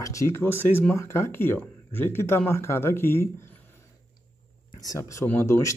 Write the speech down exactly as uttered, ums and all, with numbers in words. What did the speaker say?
Que vocês marcar aqui, ó. Do jeito que tá marcado aqui. Se a pessoa mandou um